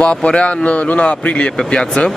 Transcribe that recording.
Va apărea în luna aprilie pe piață.